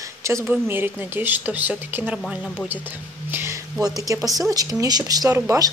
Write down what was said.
Сейчас будем мерить. Надеюсь, что все-таки нормально будет. Вот такие посылочки. Мне еще пришла рубашка.